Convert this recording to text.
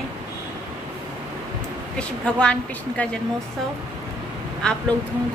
कृष्ण भगवान कृष्ण का जन्मोत्सव आप लोग धूम।